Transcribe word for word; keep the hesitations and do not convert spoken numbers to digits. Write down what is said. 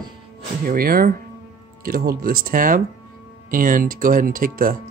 So here we are. Get a hold of this tab and go ahead and take the